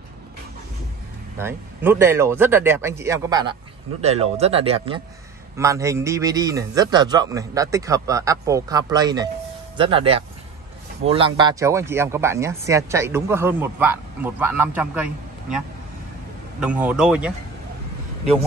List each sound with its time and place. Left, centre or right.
1.4 s speech: centre